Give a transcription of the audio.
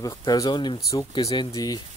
Personen im Zug gesehen, die